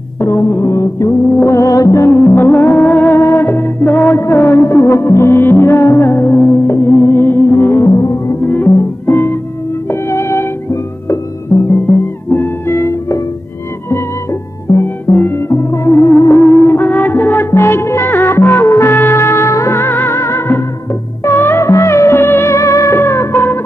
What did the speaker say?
រំជួលចិនម្លាដោយឃើញសួគ៌ាល័យ កុំអាចជ្រួតពេកណាបងណា។